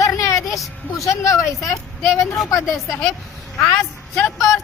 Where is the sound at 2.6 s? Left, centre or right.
Centre.